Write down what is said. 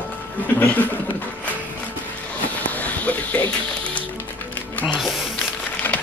What a pig.